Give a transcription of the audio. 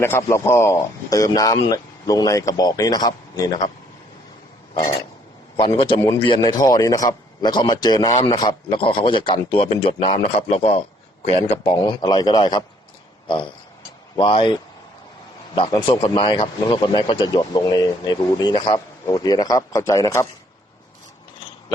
นะครับเราก็เติมน้ำลงในกระบอกนี้นะครับนี่นะครับ ควันก็จะหมุนเวียนในท่อนี้นะครับ แล้วก็มาเจอน้ำนะครับ แล้วก็เขาก็จะกันตัวเป็นหยดน้ำนะครับ แล้วก็แขวนกระป๋องอะไรก็ได้ครับ ไว้ ดักน้ำส้มควันไม้ครับน้ำส้มควันไม้ก็จะหยดลงในรูนี้นะครับ โอเคนะครับ เข้าใจนะครับ